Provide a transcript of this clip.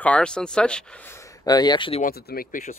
cars and such. He actually wanted to make pictures.